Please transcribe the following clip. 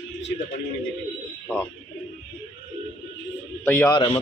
सीधा पानी नहीं। हाँ, तैयार है।